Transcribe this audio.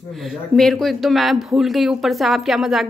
मेरे को एक तो मैं भूल गई, ऊपर से आप क्या मजाक।